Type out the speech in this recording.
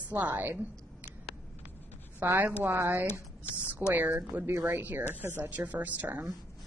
Slide. 5y squared would be right here because that's your first term.